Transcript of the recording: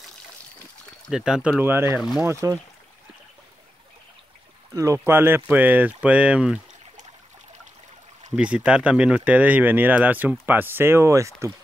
De tantos lugares hermosos, los cuales pues pueden visitar también ustedes y venir a darse un paseo estupendo.